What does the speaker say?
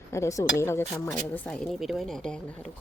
แล้วเดี๋ยวสูตรนี้เราจะทำใหม่เราจะใส่อันนี้ไปด้วยแหนแดงนะคะทุกคน